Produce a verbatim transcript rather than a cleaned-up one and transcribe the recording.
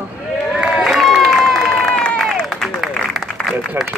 That touches.